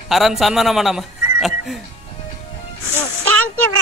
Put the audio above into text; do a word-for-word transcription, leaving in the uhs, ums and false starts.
ಆರಾಮ್ ಸನ್ಮಾನ ಮಾಡಮ್ಮ. Thank you.